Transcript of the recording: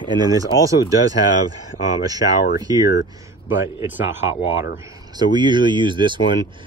And then this also does have a shower here, but it's not hot water. So we usually use this one.